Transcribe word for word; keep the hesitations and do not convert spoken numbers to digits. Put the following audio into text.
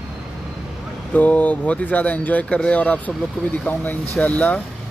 तो बहुत ही ज़्यादा एंजॉय कर रहे हैं और आप सब लोग को भी दिखाऊंगा इंशाल्लाह।